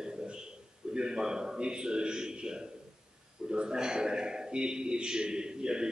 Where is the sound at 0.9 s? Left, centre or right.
Centre.